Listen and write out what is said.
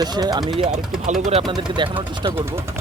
আমি আরেকটু ভালো করে আপনাদেরকে দেখানোর চেষ্টা করব।